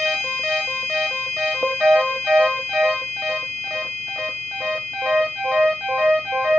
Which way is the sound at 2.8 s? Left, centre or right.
Centre.